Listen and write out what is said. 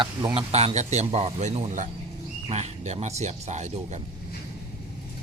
ลุงน้ำตาลก็เตรียมบอร์ดไว้นู่นละ มา เดี๋ยวมาเสียบสายดูกัน